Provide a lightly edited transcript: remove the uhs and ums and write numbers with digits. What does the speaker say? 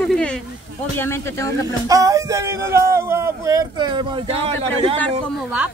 Porque obviamente tengo que preguntar. ¡Ay, se vino el agua fuerte! My God, tengo que preguntar cómo va.